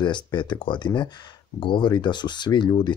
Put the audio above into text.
65. godine govori da su svi ljudi.